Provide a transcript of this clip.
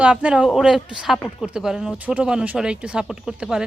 তো আপনারা ওরা একটু সাপোর্ট করতে পারেন, ও ছোটো মানুষ, ওরা একটু সাপোর্ট করতে পারেন।